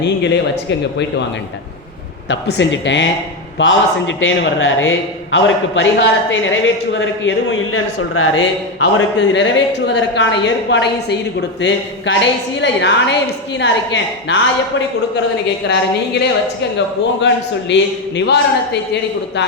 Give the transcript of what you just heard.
நீங்களே வச்சுக்கங்க, போயிட்டு வாங்கன்ட்டார். தப்பு செஞ்சுட்டேன், பாவம் செஞ்சுட்டேன்னு வர்றாரு. அவருக்கு பரிகாரத்தை நிறைவேற்றுவதற்கு எதுவும் இல்லைன்னு சொல்றாரு. அவருக்கு நிறைவேற்றுவதற்கான ஏற்பாடையும் செய்து கொடுத்து கடைசியில நானே மிஸ்கீனா இருக்கேன், நான் எப்படி கொடுக்கறதுன்னு கேட்கிறாரு. நீங்களே வச்சுக்கங்க போங்கன்னு சொல்லி நிவாரணத்தை தேடி கொடுத்தாங்க.